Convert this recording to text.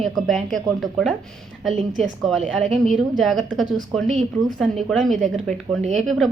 యొక్క bank account కూడా link చేసుకోవాలి. అలాగే మీరు జాగ్రత్తగా చూసుకోండి. ఈ ప్రూఫ్స్ అన్నీ కూడా మీ దగ్గర పెట్టుకోండి. ఏపీ.